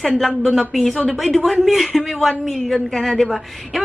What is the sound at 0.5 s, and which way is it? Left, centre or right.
Speech, centre.